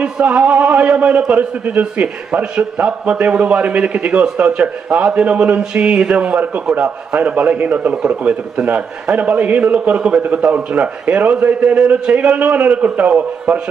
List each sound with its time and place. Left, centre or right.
0.0 s a man's voice: centre
2.4 s a man's voice: centre